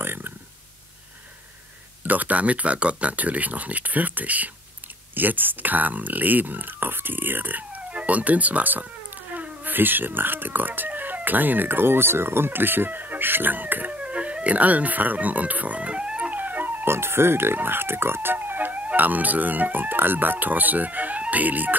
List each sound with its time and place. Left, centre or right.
0.0 s a sound: right
2.0 s speech: right
14.0 s music: centre
16.9 s speech: right